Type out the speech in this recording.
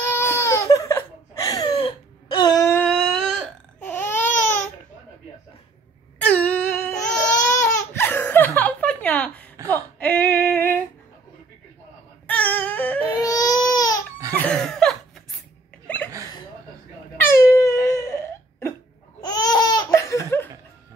Apanya? Kok eh?